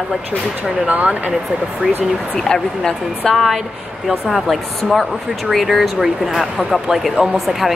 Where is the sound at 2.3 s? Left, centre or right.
Centre.